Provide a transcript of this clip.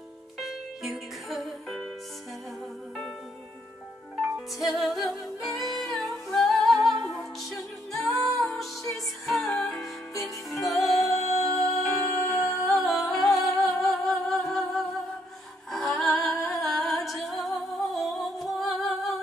You could sell. Tell the mirror what you know she's heard before. I don't want.